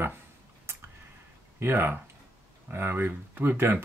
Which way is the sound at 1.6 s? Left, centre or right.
Right.